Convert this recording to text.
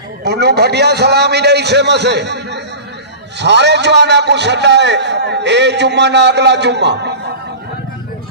پنوں بھٹیا سلامی ݙے اسے مسے۔ سارے جواناں کوں سݙا ہے، اے جمعہ نہ اڳلا جمعہ۔